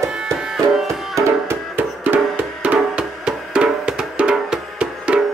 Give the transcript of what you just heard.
(no speech)